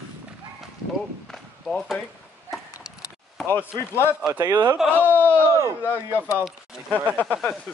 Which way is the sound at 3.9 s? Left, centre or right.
Left.